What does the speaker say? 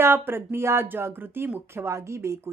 ಪ್ರಜ್ಞೆಯ ಜಾಗೃತಿ ಮುಖ್ಯವಾಗಿ ಬೇಕು.